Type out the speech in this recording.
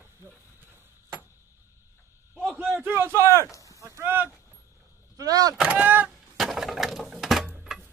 Yep. Ball clear, 2 on fire! Crouch! Sit down! Down!